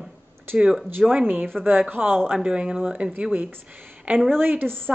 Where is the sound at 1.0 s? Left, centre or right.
Centre.